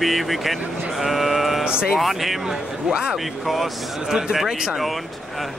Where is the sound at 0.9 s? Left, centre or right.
Centre.